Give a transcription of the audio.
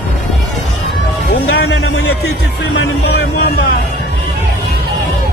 Ungana na mwenyekiti Freeman Mbowe Mwamba.